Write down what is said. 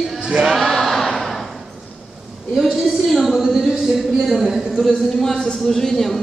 Я очень сильно благодарю всех преданных, которые занимаются служением.